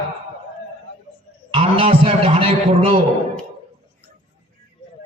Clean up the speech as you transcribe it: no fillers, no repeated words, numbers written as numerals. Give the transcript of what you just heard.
Annasaheb Dhane Kurdu.